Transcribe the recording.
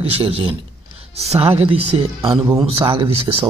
Share చేయండి. సాగదీసే అనుభవం, సాగదీసే.